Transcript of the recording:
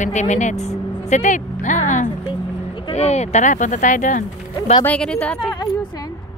20 minutes. Si Tate. Ah. Eh, tara, punta tayo doon. Bye-bye ka dito, ate. Ayusin.